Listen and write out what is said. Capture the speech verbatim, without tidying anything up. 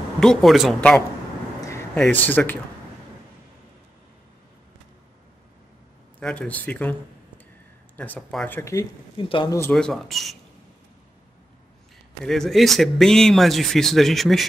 Do horizontal é esses aqui, ó. Certo? Eles ficam nessa parte aqui e tá nos dois lados. Beleza? Esse é bem mais difícil da gente mexer.